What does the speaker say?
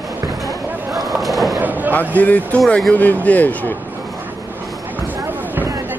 Addirittura chiudi in 10.